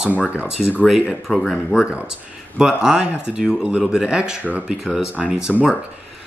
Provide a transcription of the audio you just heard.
Workouts. He's great at programming workouts. But I have to do a little bit of extra because I need some work.